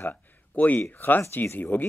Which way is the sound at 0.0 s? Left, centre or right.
Left.